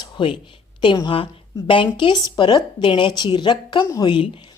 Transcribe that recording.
होय. तेव्हा बँकेस परत देण्याची रक्कम होईल.